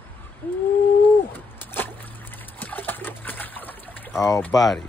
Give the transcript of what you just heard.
Ooh. All body.